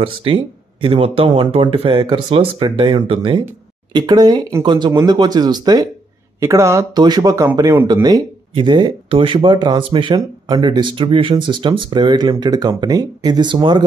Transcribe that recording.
University. ఇది మొత్తం 125 acres లో స్ప్రెడ్ అయి ఉంటుంది. ఇక్కడే ఇంకొంచెం ముందుకు వచ్చి చూస్తే ఇక్కడ తోషిబా కంపెనీ ఉంటుంది. ఇదే Toshiba transmission and distribution systems private limited company. ఇది సుమారుగా